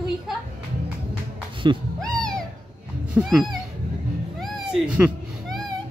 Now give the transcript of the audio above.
Hija? Sí.